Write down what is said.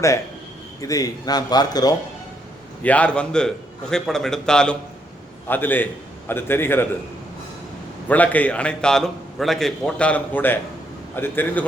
இதை நாம் பார்க்கிறோம். யார் வந்து புகைப்படம் எடுத்தாலும் அதிலே அது தெரிகிறது. விளக்கை அணைத்தாலும் விளக்கை போட்டாலும் கூட அது தெரிந்து.